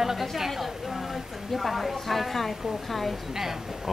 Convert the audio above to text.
แล้วก็แกะออกมา 要把它开开剥开。 อ่า。